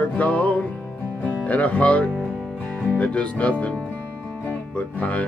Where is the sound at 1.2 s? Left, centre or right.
Left.